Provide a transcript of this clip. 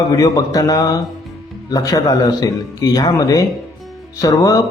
Video बघताना लक्षात आलं असेल की ह्यामध्ये सर्व.